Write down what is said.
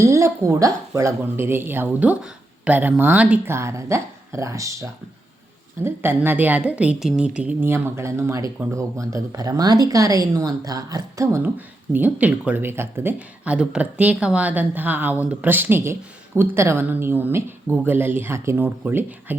ಎಲ್ಲ ಕೂಡ ಒಳಗೊಂಡಿದೆ. ಯಾವುದು? ಪರಮಾಧಿಕಾರದ ರಾಷ್ಟ್ರ ಅಂದರೆ ತನ್ನದೇ ಆದ ರೀತಿ ನೀತಿ ನಿಯಮಗಳನ್ನು ಮಾಡಿಕೊಂಡು ಹೋಗುವಂಥದ್ದು. ಪರಮಾಧಿಕಾರ ಎನ್ನುವಂತಹ ಅರ್ಥವನ್ನು ನೀವು ತಿಳ್ಕೊಳ್ಬೇಕಾಗ್ತದೆ. ಅದು ಪ್ರತ್ಯೇಕವಾದಂತಹ ಆ ಒಂದು ಪ್ರಶ್ನೆಗೆ ಉತ್ತರವನ್ನು ನೀವು ಒಮ್ಮೆ ಗೂಗಲಲ್ಲಿ ಹಾಕಿ ನೋಡಿಕೊಳ್ಳಿ. ಹಾಗೆ.